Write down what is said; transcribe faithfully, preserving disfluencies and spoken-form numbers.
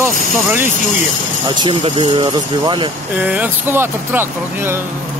Собрались и уехали. А чем разбивали? Э, экскаватор, трактор.